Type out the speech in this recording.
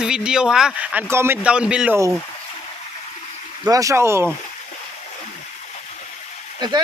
Video ha and comment down below. Doon siya oh.